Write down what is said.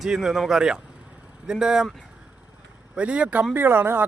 ചെയ്യുന്നത് നമുക്കറിയാം. ഇതിന്റെ വലിയ കമ്പികളാണ്. ആ